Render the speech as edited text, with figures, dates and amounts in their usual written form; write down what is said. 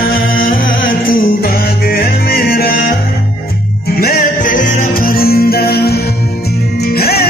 तू बाग है मेरा, मैं तेरा परिंदा। है।